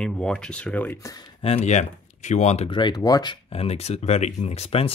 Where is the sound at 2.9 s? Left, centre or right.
Left.